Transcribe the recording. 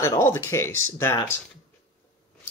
At all the case that